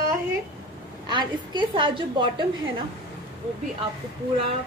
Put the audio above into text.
है। एंड इसके साथ जो बॉटम है ना वो भी आपको पूरा।